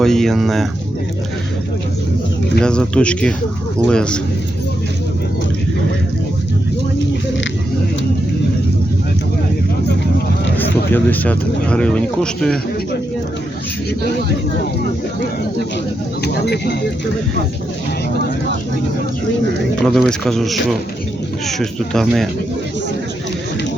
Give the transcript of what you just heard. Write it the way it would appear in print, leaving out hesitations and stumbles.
Военная. Для заточки лез. 150 гривень коштує. Продавець каже, що щось тут не.